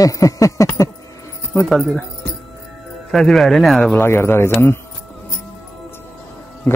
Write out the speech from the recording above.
ऊ तलतिर साथीभाइहरूले नि हाम्रो भ्लग हेर्दो रहेछन्।